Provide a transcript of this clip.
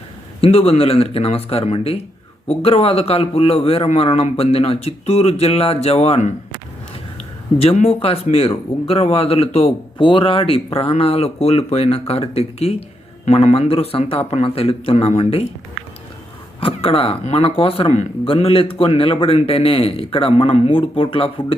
హిందూ బంధువులందరికీ నమస్కారం అండి. ఉగ్రవాద కాల్పుల్లో వీరమరణం పొందిన చిత్తూరు జిల్లా జవాన్ జమ్మూ కాశ్మీర్ ఉగ్రవాదులతో పోరాడి ప్రాణాలు కోల్పోయిన కార్తిక్కి మనమందరూ సంతాపన తెలుపుతున్నామండి. అక్కడ మన కోసం గన్నులెత్తుకొని నిలబడి ఉంటేనే ఇక్కడ మనం మూడు పూట్ల ఫుడ్.